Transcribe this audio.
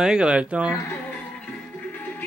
Aí, galera, então.